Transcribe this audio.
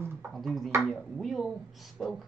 I'll do the wheel spoke.